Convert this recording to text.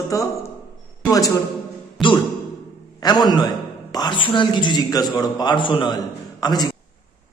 কত বছর? দূর, এমন নয়, পার্সোনাল কিছু জিজ্ঞাসা করো, পার্সোনাল। আমি।